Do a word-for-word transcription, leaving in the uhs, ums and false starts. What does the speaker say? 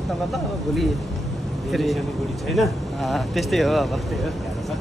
नगर्दा अब भोलि फेरि बुढी छैन। त्यस्तै हो अब। त्यस्तै हो, गाह्रो छ।